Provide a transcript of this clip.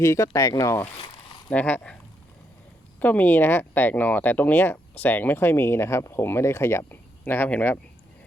ทีก็แตกหน่อ นะฮะ ก็มีนะฮะแตกหน่อแต่ตรงนี้แสงไม่ค่อยมีนะครับ ผมไม่ได้ขยับนะครับเห็นไหมครับ